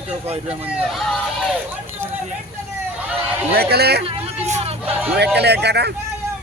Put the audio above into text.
ఒక 20 మంది. నువ్వెక్కలే, నువ్వెక్కలే ఎక్కడా?